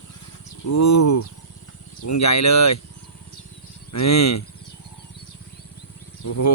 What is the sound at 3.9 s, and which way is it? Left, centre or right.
Speech, left.